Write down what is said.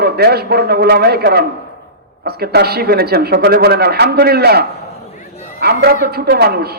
দেশ বরেণ্য উলামায়ে কেরাম আজকে তাশরিফ এনেছেন। সকলে বলেন আলহামদুলিল্লাহ। আমরা তো ছোট মানুষ।